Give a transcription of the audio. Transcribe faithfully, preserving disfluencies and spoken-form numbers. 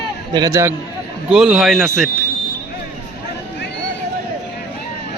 দেখা যাক গোল হয় না সেভ।